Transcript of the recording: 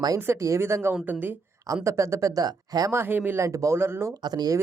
Mind set ఏ విధంగా ఉంటుంది? అంత పెద్ద పెద్ద హేమా హేమీ లాంటి బౌలర్లను అతను ఏ